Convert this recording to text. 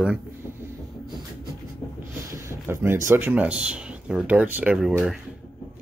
I've made such a mess. There were darts everywhere.